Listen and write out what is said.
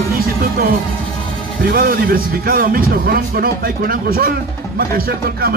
Instituto Privado Diversificado Mixto Jolom Konob b'ay konan koxol, mak ex tol k'am.